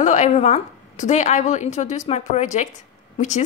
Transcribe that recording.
Hello everyone, today I will introduce my project, which is